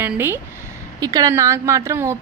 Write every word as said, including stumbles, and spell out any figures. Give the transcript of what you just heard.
అండి. ఇక్కడ నాకు మాత్రం.